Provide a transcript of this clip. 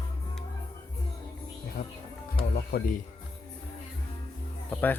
นะครับ เข้าล็อกพอดี ต่อไป